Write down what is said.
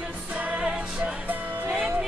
Make me.